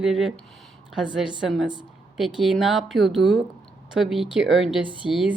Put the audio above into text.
Hazırsanız. Peki ne yapıyorduk? Tabii ki önce siz.